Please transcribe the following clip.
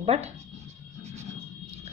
But.